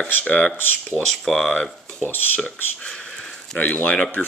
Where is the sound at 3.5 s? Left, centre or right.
Left.